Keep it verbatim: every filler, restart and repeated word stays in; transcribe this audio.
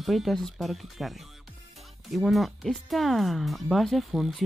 Aprietas es para que cargue. Y bueno, esta base funciona.